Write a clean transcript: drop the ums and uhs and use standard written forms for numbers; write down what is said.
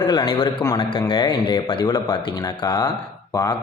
அனைவருக்கும் வணக்கங்க. இன்றைய பதிவில் பார்த்தீங்கன்னாக்கா.